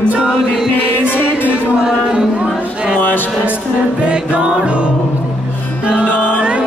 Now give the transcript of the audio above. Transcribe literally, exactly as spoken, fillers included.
Des baisers de douane, moi je reste le bec dans l'eau, dans le